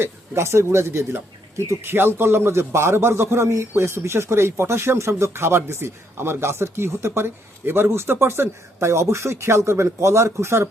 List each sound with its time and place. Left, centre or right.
0.0 s a man's voice: right